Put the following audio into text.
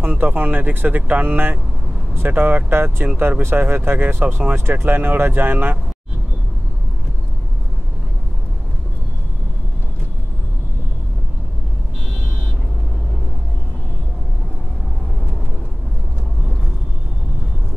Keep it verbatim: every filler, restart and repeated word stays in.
তখন এদিক সেদিক টার্ন নেয়, সেটাও একটা চিন্তার বিষয় হয়ে থাকে। সবসময় স্ট্রেট লাইনে ওরা যায় না।